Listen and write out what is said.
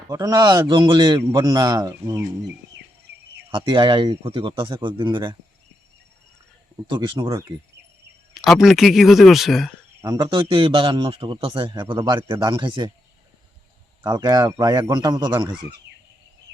ঘটনা জঙ্গলে বন্যা, হাতি I I ক্ষতি করতেছে কয়েকদিন ধরে, উত্তর কৃষ্ণপুর আর কি। আপনি কি কি ক্ষতি করছে? আমরা তো ওই তো এই বাগান নষ্ট করতেছে, এরপর তো বাড়িতে ধান খাইছে, কালকে প্রায় 1 ঘন্টার মতো ধান খাইছে।